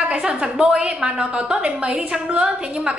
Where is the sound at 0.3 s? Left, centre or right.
Right.